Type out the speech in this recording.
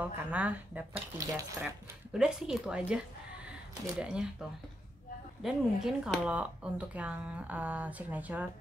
Karena dapat 3 strap. Udah sih, itu aja bedanya tuh. Dan mungkin kalau untuk yang signature.